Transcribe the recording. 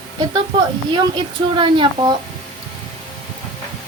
Ito po yung itsura niya po.